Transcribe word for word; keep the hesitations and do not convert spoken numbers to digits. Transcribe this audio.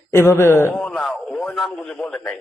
এভাবে? ও না, ওই নামগুলি বলে নাই।